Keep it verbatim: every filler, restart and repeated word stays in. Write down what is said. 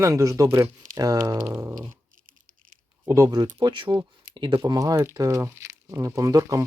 Вони дуже добре е, удобрюють почву і допомагають е, помідоркам.